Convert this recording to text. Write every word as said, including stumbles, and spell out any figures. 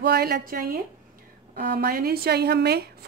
Boil egg चाहिए, mayonnaise चाहिए हमें।